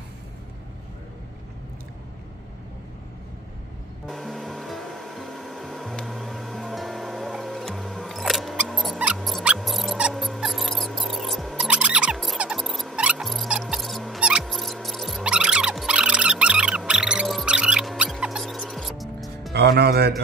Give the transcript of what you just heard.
Oh no, that